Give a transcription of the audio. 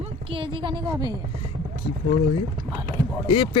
KG খানিক হবে। কি বড় এ? ভালোই বড়। এ।